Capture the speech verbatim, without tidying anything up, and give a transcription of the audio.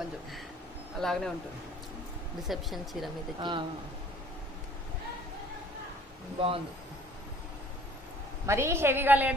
కొంచెం అలాగనే ఉంటుంది. రిసెప్షన్ చీర మీద. ఆ. బాగుంది, మరీ హెవీగా లేదు.